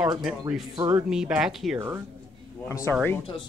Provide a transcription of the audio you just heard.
Department referred me back here. I'm sorry.